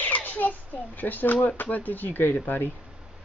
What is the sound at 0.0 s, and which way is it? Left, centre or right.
A child's voice, left.